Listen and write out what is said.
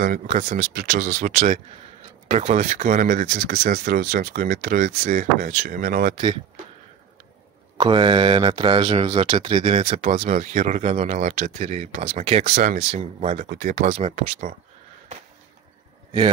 Kad sam ispričao za slučaj prekvalifikovane medicinske sestre u Sremskoj Mitrovici, neću imenovati, koja je na traženju za 4 jedinice plazme od hirurga donela 4 plazma keksa, mislim, valjda kutije plazme, pošto je.